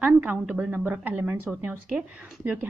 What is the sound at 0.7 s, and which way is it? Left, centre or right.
A woman's voice, right.